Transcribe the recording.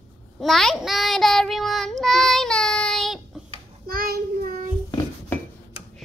Night night, everyone. Night night. Night night.